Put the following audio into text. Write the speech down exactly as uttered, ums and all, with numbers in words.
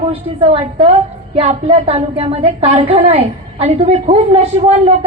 गोष्टीचं वाटतं की आपल्या तालुक्यामध्ये कारखाना आहे आणि तुम्ही खूप नशीबवान लोक.